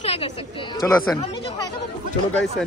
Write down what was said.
Try कर सकते हैं। चलो हसन, चलो गाइस।